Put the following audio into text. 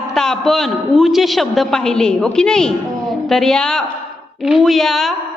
आता आपण ऊचे शब्द पाहिले, हो की नाही? तर या उ या.